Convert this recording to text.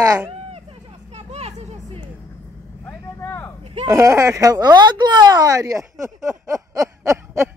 Acabou, seu Joci? Ainda não. Ô, Glória!